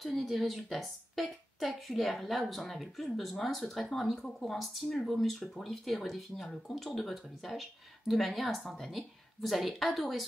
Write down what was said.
Obtenez des résultats spectaculaires là où vous en avez le plus besoin. Ce traitement à micro-courant stimule vos muscles pour lifter et redéfinir le contour de votre visage de manière instantanée. Vous allez adorer ce